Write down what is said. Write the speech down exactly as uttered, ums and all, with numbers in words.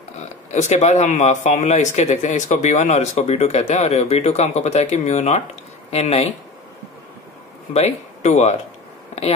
उसके बाद हम फॉर्मूला इसके देखते हैं, इसको बी वन और इसको बी टू कहते हैं, और बी टू का हमको पता है कि mu naught N I by two R.